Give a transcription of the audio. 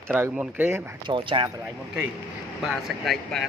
ត្រូវមុនគេបាទចរចាតម្លៃមុនគេបាទសាច់ដែកបាទ។